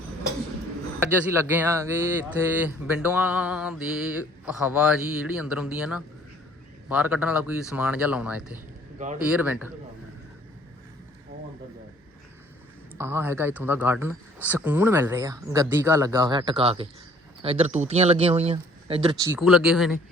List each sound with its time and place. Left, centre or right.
0.9 s speech: centre
13.0 s speech: centre
19.4 s speech: centre